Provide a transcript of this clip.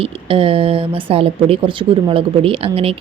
മസാലപ്പൊടി, കുറച്ച് കുരുമുളക് പൊടി അങ്ങനെയൊക്കെ.